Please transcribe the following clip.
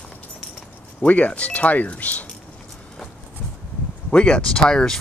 We got tires. We got tires.